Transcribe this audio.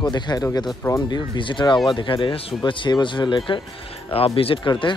को दिखाई दोगे तो front view visitor आवा दिखाई दे रहे हैं। सुबह 6 बजे से लेकर आप विजिट करते हैं।